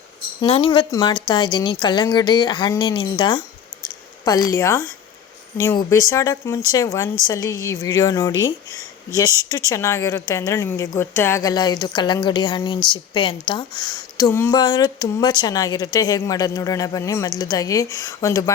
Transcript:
ನಾನಿವತ್ತು ಮಾಡ್ತಾ ಇದ್ದೀನಿ ಕಲ್ಲಂಗಡಿ ಹಣ್ಣಿನಿಂದ ಪಲ್ಯ. ನೀವು ಬಿಸಾಡೋಕ್ಕೆ ಮುಂಚೆ ಒಂದ್ಸಲಿ ಈ ವಿಡಿಯೋ ನೋಡಿ, ಎಷ್ಟು ಚೆನ್ನಾಗಿರುತ್ತೆ ಅಂದರೆ ನಿಮಗೆ ಗೊತ್ತೇ ಆಗಲ್ಲ ಇದು ಕಲ್ಲಂಗಡಿ ಹಣ್ಣಿನ ಸಿಪ್ಪೆ ಅಂತ. ತುಂಬ ಅಂದರೆ ತುಂಬ ಚೆನ್ನಾಗಿರುತ್ತೆ. ಹೇಗೆ ಮಾಡೋದು ನೋಡೋಣ ಬನ್ನಿ. ಮೊದಲದಾಗಿ ಒಂದು.